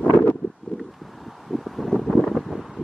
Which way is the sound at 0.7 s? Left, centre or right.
Left.